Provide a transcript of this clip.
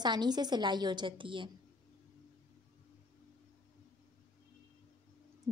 आसानी से सिलाई हो जाती है।